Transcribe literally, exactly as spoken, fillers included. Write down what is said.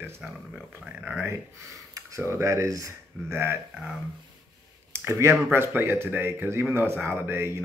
That's not on the meal plan, all right? So that is that. Um, if you haven't pressed play yet today, 'cause even though it's a holiday, you know,